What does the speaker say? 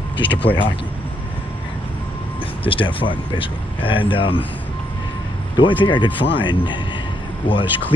Just to play hockey, just to have fun, basically. And the only thing I could find was